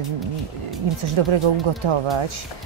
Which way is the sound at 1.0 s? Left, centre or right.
Right.